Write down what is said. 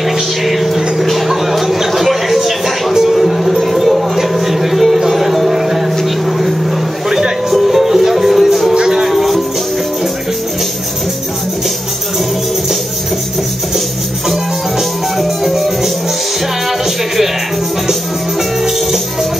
声が小さい。これ痛い。さあ、どっちか行く。